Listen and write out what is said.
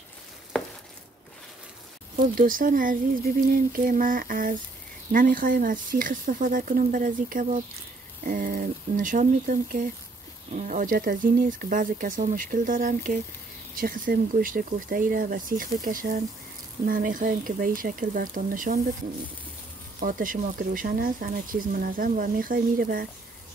خب دوستان عزیز، ببینین که من نمی‌خوایم از سیخ استفاده کنم بر از این کباب. نشان می‌دم که حاجت از این نیست که بعض کسا مشکل دارن که چه قسم گوشت کوفته ای را به سیخ بکشن. من می‌خوایم که به این شکل براتون نشان بدم. آتش ما که روشن است، همه چیز منظم و می‌خوایم می‌ره به.